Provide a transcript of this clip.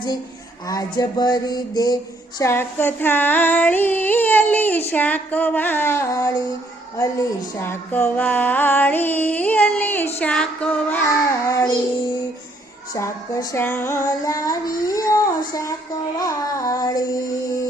આજ ભરી દે શાક થાળી, અલી શાકવાળી, અલી શાકવાળી, અલી શાકવાળી. શાક શા લાવીઓ શાકવાળી.